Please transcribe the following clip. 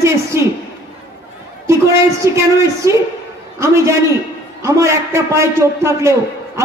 এসছি, কি করে এসছি, কেন এসছি আমি জানি। আমার একটা পায়ে চোট থাকলেও।